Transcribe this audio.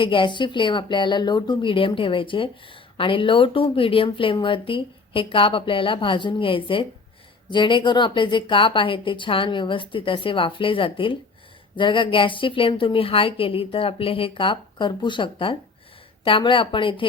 गॅसची फ्लेम आपल्याला low to medium ठेवायची आणि low to medium फ्लेमवरती हे काप आपल्याला भाजून घ्यायचे, जेणेकरून आपले जे काप आहेत ते छान व्यवस्थित असे वाफले जातील. जर का गॅसची फ्लेम तुम्ही हाय केली तर आपले हे काप करपू शकतात. त्यामुळे आपण इथे